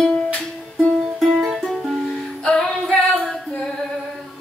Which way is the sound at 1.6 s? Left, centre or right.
Centre.